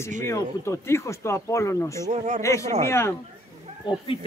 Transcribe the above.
Σημείο που το τείχος του Απόλλωνος έχει μία οπή.